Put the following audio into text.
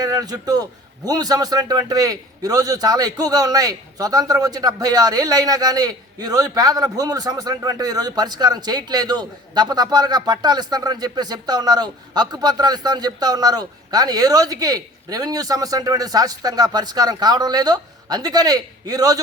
చుట్టూ భూమి సమస్యలు అటువంటివి ఈరోజు చాలా ఎక్కువగా ఉన్నాయి. స్వతంత్రం వచ్చి 76 ఏళ్ళు అయినా కానీ ఈరోజు పేదల భూముల సమస్యలు అటువంటివి ఈరోజు పరిష్కారం చేయట్లేదు. దపదపాలుగా పట్టాలు ఇస్తారని చెప్పేసి చెప్తా ఉన్నారు, హక్కు పత్రాలు ఇస్తామని చెప్తా ఉన్నారు. కానీ ఏ రోజుకి రెవెన్యూ సమస్య అటువంటి శాశ్వతంగా పరిష్కారం కావడం లేదు. అందుకని ఈరోజు.